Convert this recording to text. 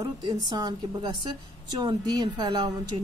رُت اِنسان کہِ بہٕ گژھٕ چون دیٖن پھیلاوُن، چٲنۍ۔